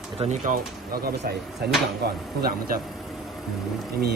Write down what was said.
เดี๋ยวตอนนี้เราก็ไปใส่ลูกหลังก่อน ลูกหลังมันจะ ไม่มี